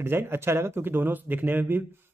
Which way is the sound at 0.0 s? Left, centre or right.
Right.